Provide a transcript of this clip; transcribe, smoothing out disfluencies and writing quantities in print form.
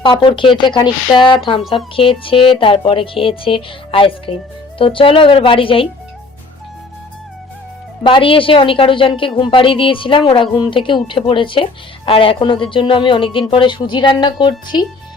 পাঁপড় খেয়েছে খানিকটা, Thums up খেয়েছে, তারপরে খেয়েছে আইসক্রিম। তো চলো এবার বাড়ি যাই। বাড়ি এসে অনিকা রুজানকে ঘুম পাড়িয়ে দিয়েছিলাম, ওরা ঘুম থেকে উঠে পড়েছে। আর এখন ওদের জন্য আমি অনেকদিন পরে সুজি রান্না করছি।